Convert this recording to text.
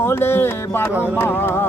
বলে 12 মাস।